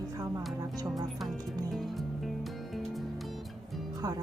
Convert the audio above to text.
เข้ามารับชมรับฟังคลิปนี้ ขอ